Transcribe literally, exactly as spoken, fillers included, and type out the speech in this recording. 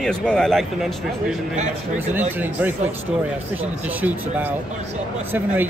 As well, I like the non-strips really, really much. There was an interesting, very quick story. I was fishing the Deschutes about seven or eight.